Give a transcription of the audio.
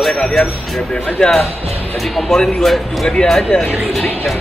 Boleh kalian DM aja. Jadi komporin juga dia aja gitu. Jadi jangan.